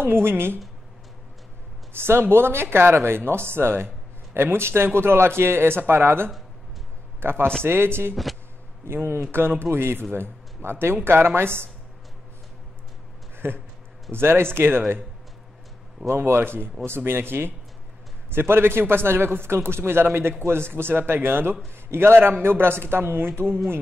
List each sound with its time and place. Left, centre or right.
0.0 s speech: right
2.0 s a man's voice: right
13.4 s speech: right
16.3 s speech: right